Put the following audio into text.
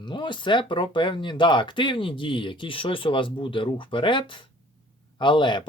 Ну, ось це про певні, да, активні дії, якісь щось у вас буде, рух вперед, але.